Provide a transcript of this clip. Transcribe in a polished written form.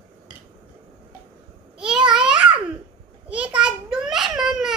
ये आयम, ये कद्दू में मम्मा।